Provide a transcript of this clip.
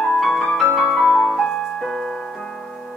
(no speech)